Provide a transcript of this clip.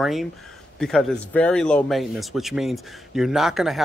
Dream because it's very low maintenance, which means you're not going to have